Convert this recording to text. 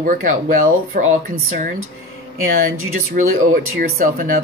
Work out well for all concerned, and you just really owe it to yourself and others.